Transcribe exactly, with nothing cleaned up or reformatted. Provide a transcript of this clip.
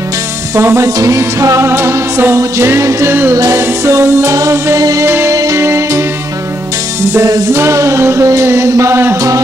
For my sweetheart, so gentle and so loving, there's love in my heart.